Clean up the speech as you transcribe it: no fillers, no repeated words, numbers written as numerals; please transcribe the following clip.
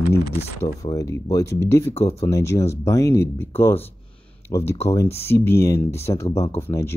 Need this stuff already, but it will be difficult for Nigerians buying it because of the current CBN, the Central Bank of Nigeria.